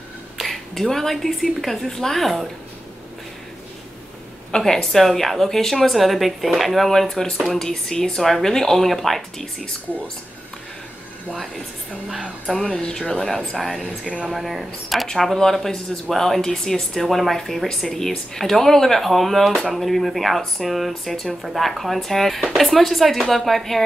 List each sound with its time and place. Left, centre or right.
0.4 s speech: centre
4.5 s speech: centre
12.1 s speech: centre
12.5 s speech: centre
14.0 s speech: centre
14.3 s speech: centre